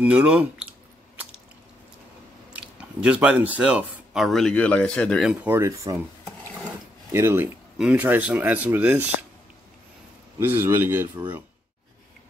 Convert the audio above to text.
Noodle, just by themselves, are really good. Like I said, they're imported from Italy. Let me try some, add some of this. This is really good for real.